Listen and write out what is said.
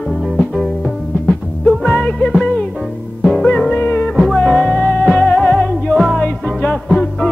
To make me believe when your eyes just to see.